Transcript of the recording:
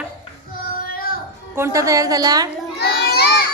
कोणता तयार झाला?